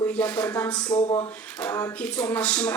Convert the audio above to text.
Я передам слово п'ятьом нашим.